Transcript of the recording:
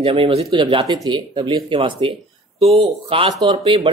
जामिया मस्जिद को जब जाते थे तबलीग के वास्ते, तो ख़ास तौर पे बड़े।